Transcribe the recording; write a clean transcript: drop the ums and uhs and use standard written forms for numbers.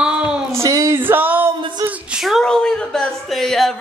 She's home. This is truly the best day ever.